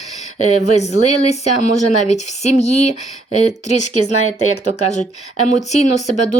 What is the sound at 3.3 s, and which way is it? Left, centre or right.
Speech, left.